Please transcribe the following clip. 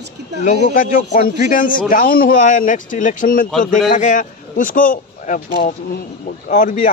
लोगों का जो कॉन्फिडेंस डाउन हुआ है नेक्स्ट इलेक्शन में तो देखा गया, उसको और भी।